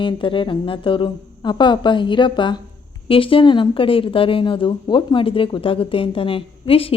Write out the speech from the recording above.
ಅಂತಾರೆ ರಂಗನಾಥ್ ಅವರು. ಅಪ್ಪ ಅಪ್ಪ ಇರಪ್ಪ, ಎಷ್ಟು ಜನ ನಮ್ಮ ಕಡೆ ಇರ್ತಾರೆ ಅನ್ನೋದು ವೋಟ್ ಮಾಡಿದರೆ ಗೊತ್ತಾಗುತ್ತೆ ಅಂತಾನೆ. ರಿಷಿ.